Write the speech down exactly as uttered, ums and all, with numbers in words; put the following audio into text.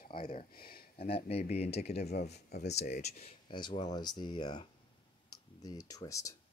either. And that may be indicative of, of its age, as well as the, uh, the twist.